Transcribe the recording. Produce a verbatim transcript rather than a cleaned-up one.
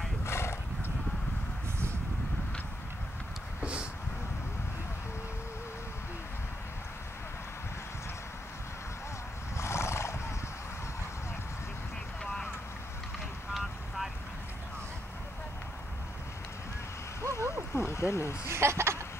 Oh my goodness.